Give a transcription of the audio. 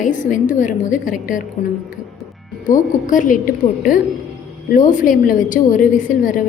Rice வெந்து வரும்போது கரெக்டாக இருக்கும் நமக்கு. இப்போது குக்கர் லிட்டு போட்டு லோ ஃப்ளேமில் வச்சு ஒரு விசில் வர.